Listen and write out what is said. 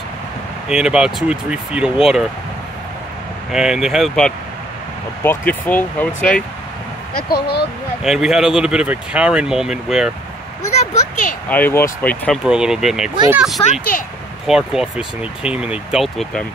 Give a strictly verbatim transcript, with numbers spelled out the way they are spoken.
in about two or three feet of water. And they had about a bucket full, I would say. Like a whole like, And we had a little bit of a Karen moment where With a bucket. I lost my temper a little bit and I called the state bucket. park office and they came and they dealt with them.